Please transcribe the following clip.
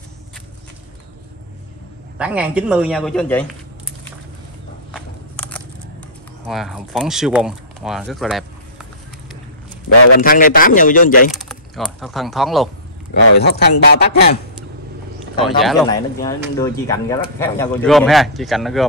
Tán ngang 90 nha cô chú anh chị. Hoa hồng phấn siêu bông, hoa rất là đẹp. Rồi hoành thân đây 8 nha cô chú anh chị. Rồi thoát thân thoáng luôn. Rồi thoát thân 3 tấc ha. Rồi giá luôn. Này nó đưa chi cành ra rất khéo nha cô chú. Gom ha, chi cành nó gom.